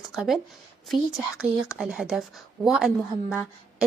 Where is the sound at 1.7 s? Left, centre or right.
Centre.